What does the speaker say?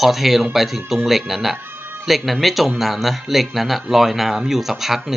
พอเทลงไปถึงตรงเหล็กนั้นอะเหล็กนั้นไม่จมน้ำนะเหล็กนั้นอะลอยน้ำอยู่สักพักหนึ่ง